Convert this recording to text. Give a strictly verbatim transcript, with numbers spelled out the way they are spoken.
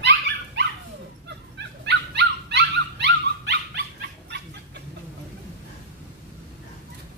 (no speech)